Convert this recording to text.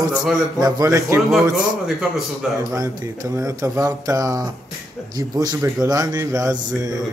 לבוא לפה, לבוא לקיבוץ. לכל מקום, אני כבר מסודר. הבנתי, זאת אומרת, עברת גיבוש בגולני ואז.